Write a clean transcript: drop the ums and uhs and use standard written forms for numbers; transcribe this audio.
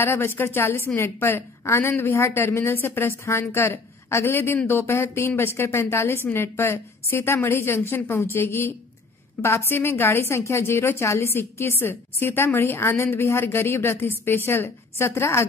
11:40 पर आनंद विहार टर्मिनल से प्रस्थान कर अगले दिन दोपहर 3:45 पर सीतामढ़ी जंक्शन पहुंचेगी। वापसी में गाड़ी संख्या 04021 सीतामढ़ी आनंद विहार गरीब रथ स्पेशल 17।